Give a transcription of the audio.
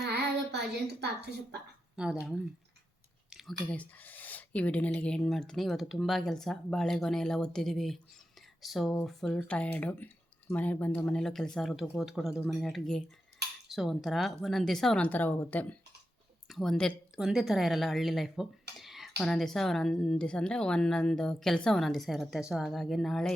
ಜೇನುತುಪ್ಪ ಹಾಕ್ತಿ ಸ್ವಲ್ಪ. ಹೌದಾ? ಓಕೆ ಗೈಸ್, ಈ ವಿಡಿಯೋನೆಲ್ಲಿಗೆ ಎಂಡ್ ಮಾಡ್ತೀನಿ. ಇವತ್ತು ತುಂಬ ಕೆಲಸ, ಬಾಳೆಗೊನೆ ಎಲ್ಲ ಒತ್ತಿದ್ದೀವಿ. So full tired. ಮನೆಗೆ ಬಂದು ಮನೇಲೂ ಕೆಲಸ, ಋತುಗೆ ಓದ್ಕೊಡೋದು, ಮನೆ ಅಡುಗೆ. ಸೊ ಒಂಥರ ಒಂದೊಂದು ದಿವಸ ಒಂದೊಂದು ಥರ ಹೋಗುತ್ತೆ. ಒಂದೇ ಒಂದೇ ಥರ ಇರಲ್ಲ ಹಳ್ಳಿ ಲೈಫು. ಒಂದೊಂದು ದಿವಸ ಒಂದೊಂದು ದಿವಸ ಅಂದರೆ ಒಂದೊಂದು ಕೆಲಸ ಒಂದೊಂದು ದಿವಸ ಇರುತ್ತೆ. ಸೊ ಹಾಗಾಗಿ ನಾಳೆ.